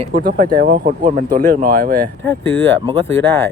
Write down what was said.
คุณต้องเข้าใจว่าคนอ้วนมันตัวเลือกน้อยเว้ย ถ้าซื้ออ่ะมันก็ซื้อได้